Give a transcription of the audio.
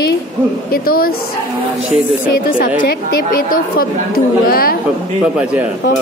Itu She itu subjek, tip itu verb 2. Verb aja. Oh,